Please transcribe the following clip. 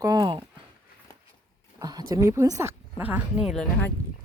ก็ จะมีพื้นสักนะคะ นี่เลยนะคะ